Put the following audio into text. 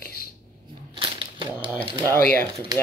I forgot. Oh yeah, I forgot.